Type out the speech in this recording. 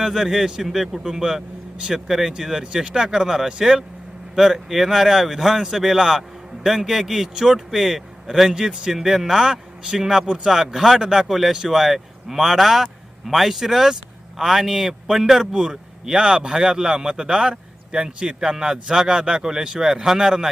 जर हे शिंदे कुटुंब शेतकऱ्यांची जर चेष्टा करणार असेल तर येणाऱ्या विधानसभेला डंके की चोट पे रणजित शिंदेंना शिंगणापूरचा घाट दाखवल्याशिवाय माढा, माळशिरस आणि पंढरपूर या भागातला मतदार त्यांची त्यांना जागा दाखवल्याशिवाय राहणार नाही.